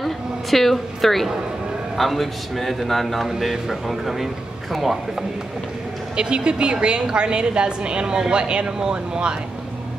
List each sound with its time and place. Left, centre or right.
0.0 s a sound: centre
2.0 s a man's voice: centre
6.1 s a woman's voice: centre